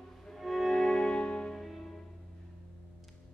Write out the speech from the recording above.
(no speech)